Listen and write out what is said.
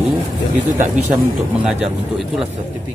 Itu tak bisa untuk mengajar, untuk itulah sertifikat.